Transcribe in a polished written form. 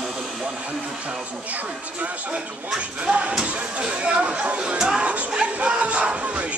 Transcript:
More than 100,000 troops. Ambassador to Washington said today on a program this week that this operation.